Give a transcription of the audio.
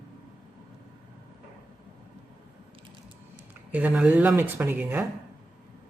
இதை நல்லா மிக்ஸ் பண்ணிக்கோங்க.